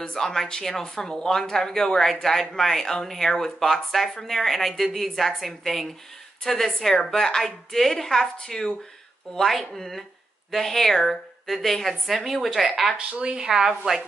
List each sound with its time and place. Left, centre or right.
0.1 s a woman's voice: centre
13.2 s speech: right
13.5 s a woman's voice: centre